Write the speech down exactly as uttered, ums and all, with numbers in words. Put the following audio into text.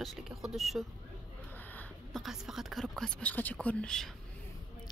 Lekin xuddi shu bunaqasi, faqat коробка si boshqacha ko'rinishi.